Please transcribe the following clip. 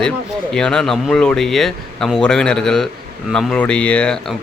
ஏன்னா நம்ம உறவினர்கள், நம்மளுடைய.